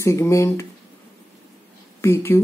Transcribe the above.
Segment PQ.